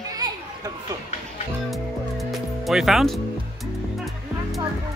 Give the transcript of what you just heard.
What you found?